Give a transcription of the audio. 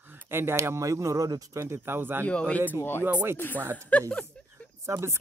And I am Mayuguno Road to 20,000 You are already. Wait what? You are wait what, guys? Subscribe.